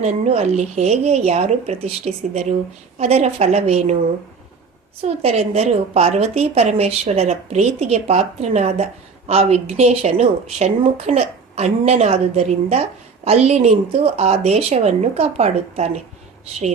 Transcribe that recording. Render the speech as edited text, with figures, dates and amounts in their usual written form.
ಅಲ್ಲಿ ಹೇಗೆ ಯಾರು ಪ್ರತಿಷ್ಠಿಸಿದರು? ಅದರ ಫಲವೇನು? ಸೂತರೆಂದರು, ಪಾರ್ವತೀ ಪರಮೇಶ್ವರರ ಪ್ರೀತಿಗೆ ಪಾತ್ರನಾದ ಆ ವಿಘ್ನೇಶನು ಷಣ್ಮುಖನ ಅಣ್ಣನಾದುದರಿಂದ ಅಲ್ಲಿ ನಿಂತು ಆ ದೇಶವನ್ನು ಕಾಪಾಡುತ್ತಾನೆ. ಶ್ರೀ.